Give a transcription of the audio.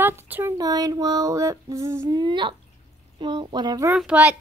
Got to turn 9. Well, that's not, well, whatever. But